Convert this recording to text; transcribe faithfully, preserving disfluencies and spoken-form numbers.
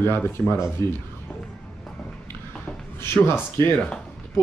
Olhada que maravilha. Churrasqueira.